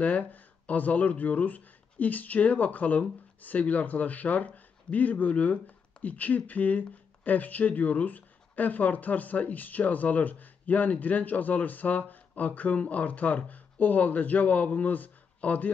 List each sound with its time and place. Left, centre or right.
0.0 s speech: left